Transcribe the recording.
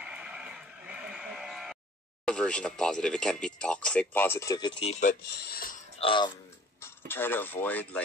Version of positive. It can't be toxic positivity, but try to avoid like.